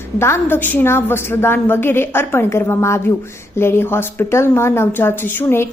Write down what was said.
દાન દક્ષિણા, વસ્ત્રદાન વગેરે અર્પણ કરવામાં આવ્યું. લેડી હોસ્પિટલમાં નવજાત શિશુને.